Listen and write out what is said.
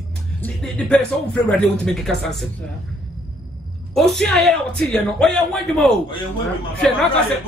Ne pɛ sɛ womfrɛ Awurade a wontumi nkeka saa nsɛm. Osua yɛ a ɔte yɛ no, ɔyɛ ho adwuma o. Hwɛ na aka sɛ.